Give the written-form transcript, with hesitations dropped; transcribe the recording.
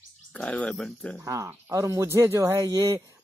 कारोबार बनता है। हाँ, और मुझे जो है ये।